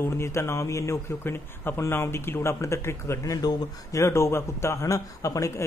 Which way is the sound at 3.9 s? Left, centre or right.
Left.